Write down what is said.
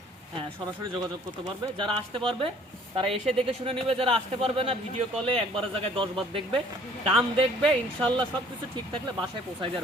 হ্যাঁ, সরাসরি যোগাযোগ করতে পারবে। যারা আসতে পারবে তারা এসে দেখে শুনে নেবে, যারা আসতে পারবে না ভিডিও কলে একবারের জায়গায় 10 বার দেখবে, দাম দেখবে, ইনশাল্লাহ সবকিছু ঠিক থাকলে বাসায় পৌঁছায় দেওয়ার।